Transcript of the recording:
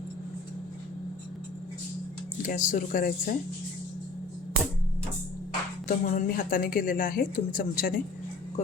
Gas सुरू करायचा आहे. तर म्हणून मी हाताने केलेलं आहे, तुम्ही चमच्याने.